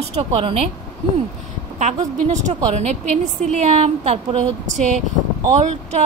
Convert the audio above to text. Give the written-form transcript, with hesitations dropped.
বিনষ্টকরণে, কাগজ বিনষ্টকরণে পেনিসিলিয়াম, তারপরে হচ্ছে।